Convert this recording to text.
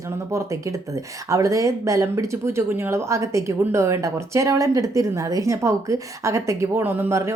ഒന്ന് പുറത്തേക്ക് എടുത്തത്. അവളത് ബലം പിടിച്ച് പൂച്ചക്കുഞ്ഞുങ്ങളെ അകത്തേക്ക് കൊണ്ടുപോവേണ്ട. കുറച്ച് നേരം അവൾ എന്റെ അടുത്തിരുന്ന്. അത് കഴിഞ്ഞപ്പോൾ അവൾക്ക് അകത്തേക്ക് പോകണമെന്നും പറഞ്ഞ്.